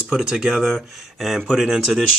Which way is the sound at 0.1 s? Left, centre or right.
Centre.